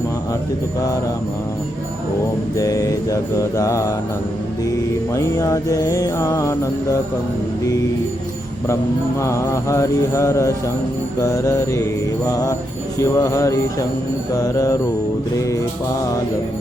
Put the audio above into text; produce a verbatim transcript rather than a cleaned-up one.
आरती तुकारामा. ओम जय जगदानंदी मैया जय आनंद कंदी. ब्रह्मा हरिहर शंकर रेवा शिव हरि शंकर रुद्रे पालन.